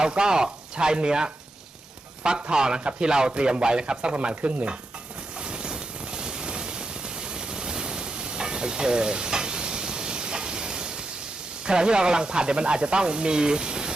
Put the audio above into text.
เราก็ใช้เนื้อ ฟักทองนะครับที่เราเตรียมไว้นะครับสักประมาณครึ่งหนึ่ง โอเค ขณะที่เรากำลังผัดเนี่ยมันอาจจะต้องมี